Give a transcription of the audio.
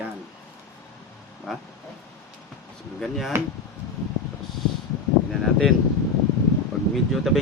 Yan. Diba? So, ganyan. Tapos, tingnan natin. Pag medyo tabi.